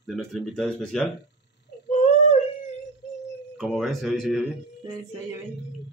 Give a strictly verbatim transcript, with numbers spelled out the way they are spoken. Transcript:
De nuestro invitado especial. ¿Cómo ves? ¿Se oye, se oye bien? Sí, se oye bien.